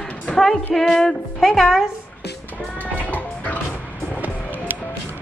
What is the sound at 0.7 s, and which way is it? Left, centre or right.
Music, centre.